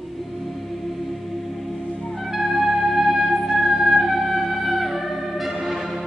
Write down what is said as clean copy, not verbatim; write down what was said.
(no speech)